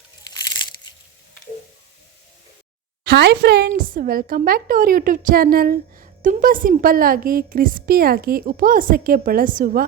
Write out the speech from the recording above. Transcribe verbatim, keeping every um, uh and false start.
Hi friends, welcome back to our YouTube channel. ತುಂಬ ಸಿಂಪಲ್ಲಾಗಿ ಕ್ರಿಸ್ಪಿಯಾಗಿ ಉಪವಾಸಕ್ಕೆ ಬಳಸುವ.